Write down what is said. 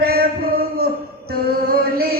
ప్రభువు తూలి.